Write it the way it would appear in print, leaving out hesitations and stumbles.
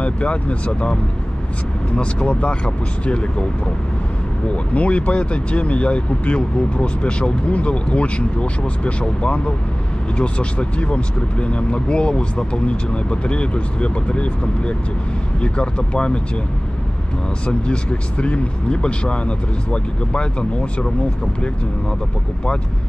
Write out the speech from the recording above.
Пятница, там на складах опустели GoPro. Вот. Ну и по этой теме я и купил GoPro Special Bundle, очень дешево, Special Bundle. Идет со штативом, с креплением на голову, с дополнительной батареей, то есть две батареи в комплекте и карта памяти SanDisk Extreme, небольшая, на 32 гигабайта, но все равно в комплекте не надо покупать.